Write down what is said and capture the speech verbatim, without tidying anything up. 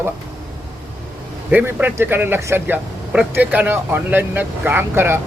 हे मी प्रत्येकानं लक्षात घ्या. प्रत्येकानं ऑनलाईननं काम करा.